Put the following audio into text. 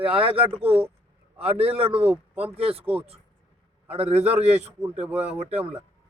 ఆయకట్టుకు ఆ నీళ్ళను నువ్వు పంప్ చేసుకోవచ్చు, ఆడ రిజర్వ్ చేసుకుంటే వట్టెంలో.